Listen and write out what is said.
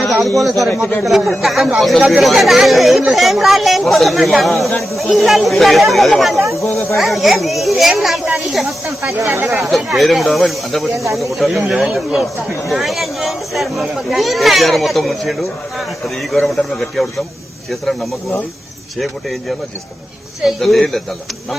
ఆదుకోలేదు sir మాకు ఇక్కడ మొత్తం అగ్రికల్చర్. ఇప్పుడు ఏం రాలేదు. ఫసల్ బీమా ఇళ్ళ ఏం లాభం? ధైర్యం ఉండాలి, 100% కొట్టాలి. న్యాయం చెప్పాలి. న్యాయం చేయండి సార్ మాకు. కేసీఆర్ మొత్తం ముంచిండు. అది ఈ గవర్నమెంట్ మేము గట్టిగా పడతాం, చేస్తారని నమ్మకం ఉంది. చేయకుంటే ఏం చేయాలో అది చేస్తాం. దాంట్లో ఏం లేదు దానిలో.